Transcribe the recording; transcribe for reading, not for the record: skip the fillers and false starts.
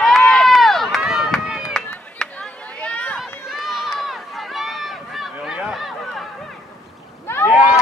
Amelia. Yeah.